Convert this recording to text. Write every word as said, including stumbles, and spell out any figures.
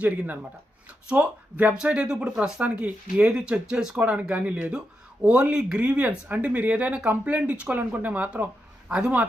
జరిగిందనమాట. So website అయితే ఇప్పుడు ప్రస్తుతానికి ఏది చెక్ చేసుకోవడానికి కానీ లేదు. ఓన్లీ గ్రీవియన్స్ అంటే మీరు ఏదైనా కంప్లైంట్ ఇచ్చుకోవాలనుకుంటే మాత్రం అది మాత్రం.